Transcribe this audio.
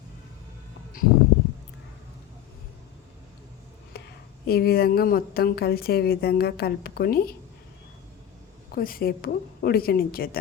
ఈ విధంగా మొత్తం కలిసే విధంగా కలుపుకొని కొద్దిసేపు ఉడికనిచ్చేద్దాం.